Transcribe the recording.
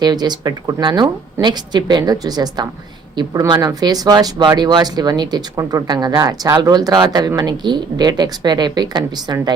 Save చేసి పెట్టుకుంటున్నాను. Next tip ఏందో చూసేస్తాం. ఇప్పుడు మనం face wash, body వాష్లు ఇవన్నీ తెచ్చుకుంటుంటాం కదా, చాలా రోజుల తర్వాత అవి మనకి డేట్ ఎక్స్పైర్ అయిపోయి కనిపిస్తుంటాయి.